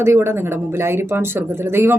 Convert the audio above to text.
യോടെ നിങ്ങളുടെ മുമ്പിലായിരിക്കാൻ സ്വർഗത്തിലെ ദൈവം.